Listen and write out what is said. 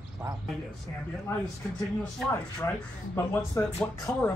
Wow. Is ambient light is continuous light, right? But what color?